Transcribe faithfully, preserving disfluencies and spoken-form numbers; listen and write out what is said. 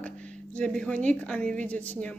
же би го нїк анї видзиц нє.